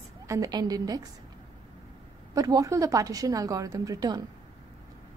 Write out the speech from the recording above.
and the end index. But what will the partition algorithm return?